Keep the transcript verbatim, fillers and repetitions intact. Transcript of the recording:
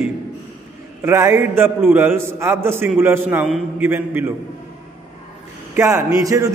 Write the plurals of the singulars noun given below. क्या नीचे जो।